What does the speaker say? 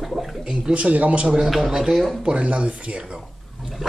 E incluso llegamos a ver el gorgoteo por el lado izquierdo.